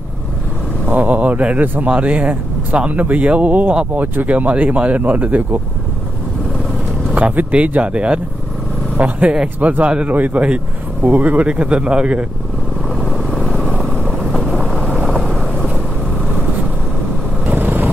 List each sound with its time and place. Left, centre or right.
0.8 s speech: right
7.2 s speech: right
12.9 s vehicle: centre
13.7 s vehicle: centre
14.3 s vehicle: centre
15.2 s vehicle: centre
17.5 s vehicle: right